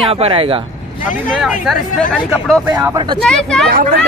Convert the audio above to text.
यहाँ पर आएगा। अभी मैं सर इसने खाली कपड़ों पे यहाँ पर टच किया, यहाँ पर।